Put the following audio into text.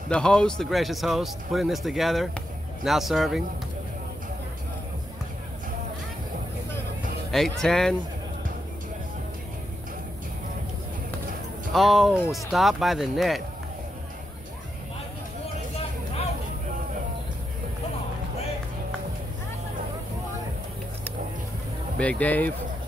The host, the gracious host, putting this together, now serving. 8-10. Oh, stop by the net. Big Dave.